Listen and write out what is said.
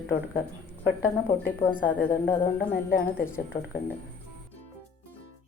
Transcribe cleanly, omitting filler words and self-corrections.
കൊടുക്കുക. പെട്ടെന്ന് പൊട്ടിപ്പോകാൻ സാധ്യതയുണ്ട്. അതുകൊണ്ട് മെല്ലെയാണ് തിരിച്ചിട്ട് കൊടുക്കേണ്ടത്.